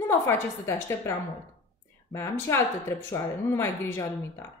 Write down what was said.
Nu mă face să te aștept prea mult. Mai am și alte trepșoare, nu numai grija dumitale.